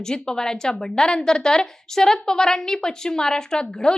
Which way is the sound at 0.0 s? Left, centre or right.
Centre.